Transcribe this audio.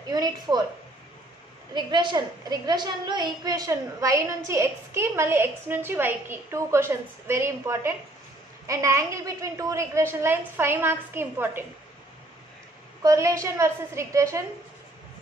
Unit 4 regression. రిగ్రెషన్లో equation why నుంచి ఎక్స్కి, మళ్ళీ X నుంచి వైకి 2 questions very important. And angle between two regression lines 5 మార్క్స్కి important. Correlation versus regression.